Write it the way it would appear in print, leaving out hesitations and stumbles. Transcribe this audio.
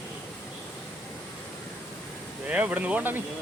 ഇവിടുന്ന് പോണ്ട നീ.